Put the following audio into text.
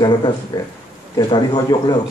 แล้วก็11แต่ตอนนี้เขายกเลิก